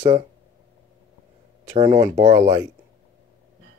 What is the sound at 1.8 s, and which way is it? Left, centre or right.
Speech, centre.